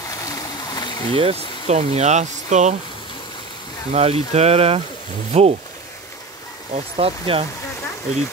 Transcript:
Jest to miasto na literę W. Ostatnia litera.